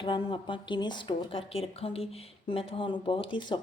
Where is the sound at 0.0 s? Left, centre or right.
Centre.